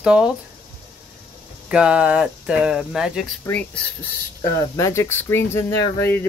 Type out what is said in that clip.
Installed. Got the magic screens in there ready to